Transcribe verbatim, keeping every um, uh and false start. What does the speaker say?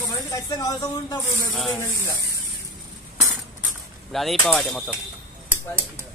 మనిషి ఖచ్చితంగా అవసరం ఉంటున్నప్పుడు. ఇప్పుడు అదే ఇప్పవాటే మొత్తం.